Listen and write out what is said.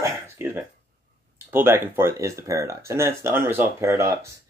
Excuse me. Pull back and forth is the paradox. And that's the unresolved paradox.